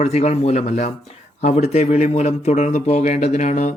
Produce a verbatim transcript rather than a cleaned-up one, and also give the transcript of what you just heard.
പ്രവൃത്തികൾ മൂലമല്ല, അവിടുത്തെ വിളി മൂലം തുടർന്നു പോകേണ്ടതിനാണ്.